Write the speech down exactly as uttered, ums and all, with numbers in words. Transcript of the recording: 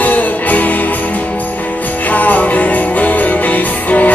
Be how they were before.